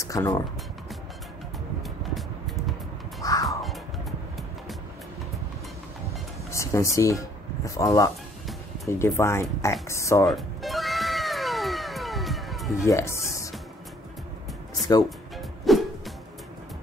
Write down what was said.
Escanor. Wow. As you can see, I've unlocked the Divine Axe Sword. Yes. Let's go.